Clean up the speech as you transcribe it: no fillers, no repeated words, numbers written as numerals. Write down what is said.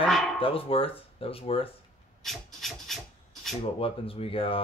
That was worth. That was worth. See what weapons we got.